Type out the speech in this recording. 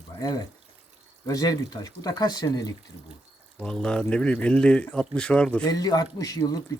Evet. Özel bir taş. Bu da kaç seneliktir bu? Vallahi ne bileyim 50-60 vardır. 50-60 yıllık bir